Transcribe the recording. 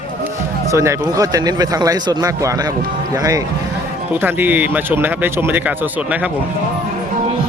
ส่วนใหญ่ผมก็จะเน้นไปทางไลฟ์สดมากกว่านะครับผมอยากให้ ทุกท่านที่มาชมนะครับ ได้ชมบรรยากาศสดๆนะครับผม